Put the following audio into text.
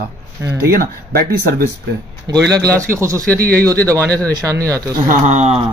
ठीक है ना, बैटरी सर्विस पे। गोरिल्ला ग्लास की खुसूसियत ही यही होती है, दबाने से निशान नहीं आते उसमें। हाँ।